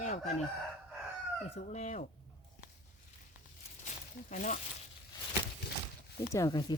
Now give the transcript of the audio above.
แล้วค่ะนี่ นี่สุกแล้ว ค่ะเนาะ พี่เจ้าก็สิ